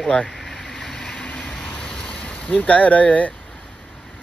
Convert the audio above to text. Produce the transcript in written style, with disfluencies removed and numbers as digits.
Này. Nhưng cái ở đây đấy.